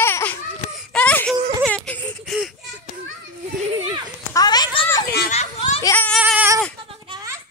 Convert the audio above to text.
A ver cómo grabas vos. Yeah. ¿Cómo grabas?